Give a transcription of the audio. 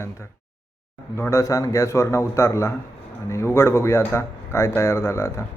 नंतर. धोंडासान गॅसवरनं उतारला आणि उघड बघूया आता काय तयार झाला आता.